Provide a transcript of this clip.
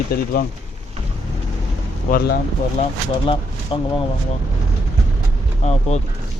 தெரியுது, வாங்க. வரலாம் வரலாம் வரலாம், வாங்க வாங்க வாங்க வாங்க. ஆ போதும்.